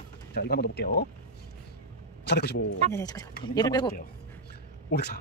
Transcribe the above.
자, 이거 한번 넣어볼게요. 495. 네, 잠깐, 잠깐. 얘를 빼고. 504.